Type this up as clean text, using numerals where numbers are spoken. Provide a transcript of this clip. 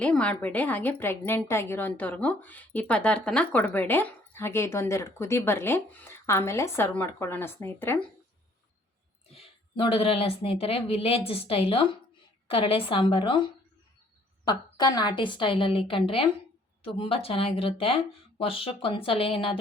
ಮಾಡಬೇಡಿ. ಹಾಗೆ ಪ್ರೆಗ್ನೆಂಟ್ ಆಗಿರೋಂಥವ್ರಿಗೂ ಈ ಪದಾರ್ಥನ ಕೊಡಬೇಡಿ. ಹಾಗೆ ಇದೊಂದೆರಡು ಕುದಿ ಬರಲಿ, ಆಮೇಲೆ ಸರ್ವ್ ಮಾಡ್ಕೊಳ್ಳೋಣ ಸ್ನೇಹಿತರೆ. ನೋಡಿದ್ರಲ್ಲ ಸ್ನೇಹಿತರೆ, ವಿಲೇಜ್ ಸ್ಟೈಲು ಕರಳೆ ಸಾಂಬಾರು ಪಕ್ಕ ನಾಟಿ ಸ್ಟೈಲಲ್ಲಿ ಕಂಡ್ರೆ ತುಂಬ ಚೆನ್ನಾಗಿರುತ್ತೆ. ವರ್ಷಕ್ಕೊಂದ್ಸಲ ಏನಾದರೂ.